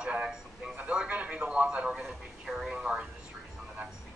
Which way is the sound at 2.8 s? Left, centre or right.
Centre.